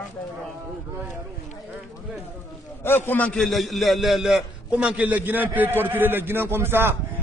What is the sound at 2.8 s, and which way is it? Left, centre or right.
Speech, left.